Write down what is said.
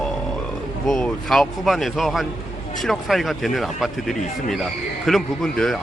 뭐 4억 후반에서 한 7억 사이가 되는 아파트들이 있습니다. 그런 부분들.